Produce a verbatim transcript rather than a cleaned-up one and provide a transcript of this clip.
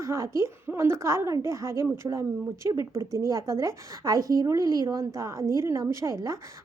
ಹಾಕಿ ಒಂದು ಕಾಲು ಗಂಟೆ ಹಾಗೆ ಮುಚ್ಚಳ ಮುಚ್ಚಿ ಬಿಟ್ಬಿಡ್ತೀನಿ. ಯಾಕಂದರೆ ಆ ಈರುಳ್ಳಿಲಿ ಇರುವಂಥ ನೀರಿನ ಅಂಶ ಎಲ್ಲ.